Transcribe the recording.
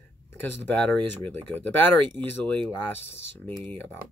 Because the battery is really good. The battery easily lasts me about